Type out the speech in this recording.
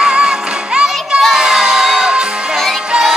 Let it go, let it go.